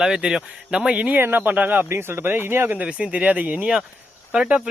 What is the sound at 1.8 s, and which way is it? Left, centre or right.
Speech, right.